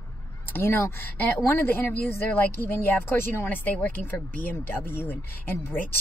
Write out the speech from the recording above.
You know, and one of the interviews, they're like, even, yeah, of course you don't want to stay working for BMW and rich.